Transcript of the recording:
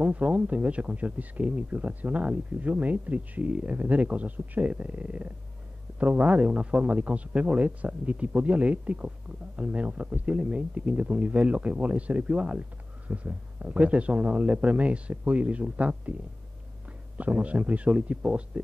Confronto invece con certi schemi più razionali, più geometrici, e vedere cosa succede, trovare una forma di consapevolezza di tipo dialettico, almeno fra questi elementi, quindi ad un livello che vuole essere più alto. Sì, Queste sono le premesse, poi i risultati sono sempre i soliti posti.